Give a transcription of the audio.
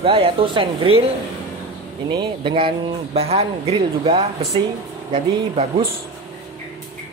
Yaitu sand grill ini dengan bahan grill juga besi, jadi bagus.